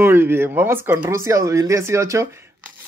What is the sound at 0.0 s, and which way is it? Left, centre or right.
Speech, centre.